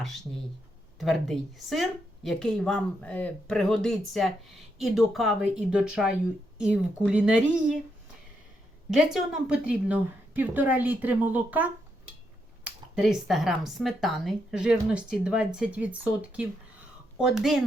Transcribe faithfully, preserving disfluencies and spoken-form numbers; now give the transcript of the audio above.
Домашній твердий сир, який вам е, пригодиться і до кави, і до чаю, і в кулінарії. Для цього нам потрібно півтора літри молока, триста грам сметани жирності двадцять відсотків, один.